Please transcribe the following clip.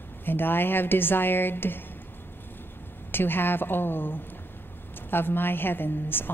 And I have desired to have all of my heavens.